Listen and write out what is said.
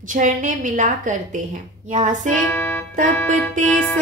झरने मिला करते हैं। यहाँ से तपते।